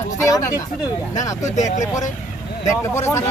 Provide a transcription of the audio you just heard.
Stay order না। না, না, তুই দেখলে পরে, দেখলে পরে।